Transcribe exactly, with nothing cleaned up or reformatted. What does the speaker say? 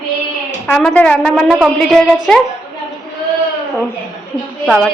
আমাদের রান্না বান্না কমপ্লিট হয়ে গেছে। বাবা।